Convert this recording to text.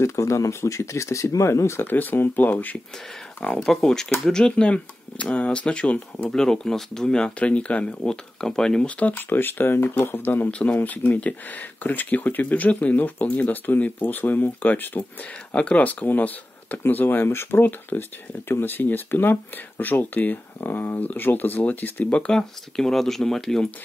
Расцветка в данном случае 307, ну и, соответственно, он плавающий. Упаковочка бюджетная. Оснащен воблерок у нас двумя тройниками от компании Mustad, что я считаю неплохо в данном ценовом сегменте. Крючки хоть и бюджетные, но вполне достойные по своему качеству. Окраска у нас так называемый шпрот, то есть темно-синяя спина, желто-золотистые бока с таким радужным отливом.